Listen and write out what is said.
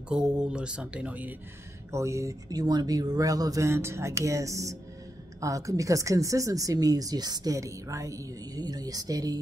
Goal or something, or you want to be relevant, I guess. Because consistency means you're steady, right? You know, you're steady.